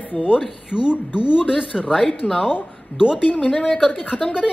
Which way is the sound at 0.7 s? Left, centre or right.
Right.